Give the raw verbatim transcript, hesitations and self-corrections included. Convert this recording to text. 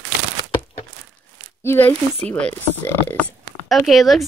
You guys can see what it says. Okay, it looks